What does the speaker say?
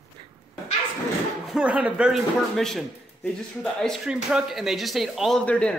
We're on a very important mission. They just heard the ice cream truck and they just ate all of their dinner.